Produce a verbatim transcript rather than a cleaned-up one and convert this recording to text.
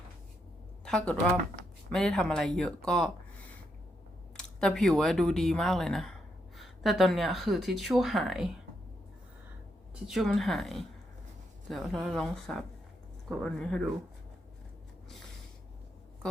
ถ้าเกิดว่าไม่ได้ทำอะไรเยอะก็ แต่ผิวอะดูดีมากเลยนะ แต่ตอนเนี้ยคือทิชชู่หาย ทิชชู่มันหาย เดี๋ยวเราลองซับกับอันนี้ให้ดู